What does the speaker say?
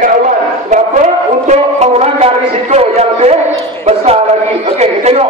Awan. Sebab apa? Untuk mengurangkan risiko yang lebih besar lagi. Okey, kita tengok.